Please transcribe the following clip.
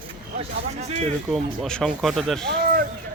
এরকম অসংখ্য তাদের।